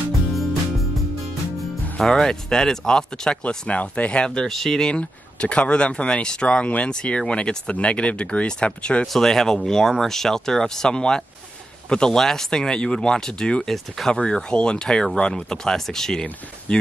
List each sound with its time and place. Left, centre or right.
0.3 s music: centre
2.0 s speech: centre
3.4 s speech: left
4.5 s speech: centre
4.9 s speech: left
9.0 s speech: centre
12.2 s speech: centre
13.7 s speech: centre
14.1 s speech: left